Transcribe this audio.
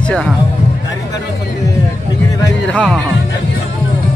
ଆଚ୍ଛା, ହଁ। ଦାରିଙ୍ଗବାଡ଼ିରୁ ଅଛନ୍ତି ଟିଙ୍ଗିରି ଭାଇ। ହଁ। ଏମିତି ସବୁ।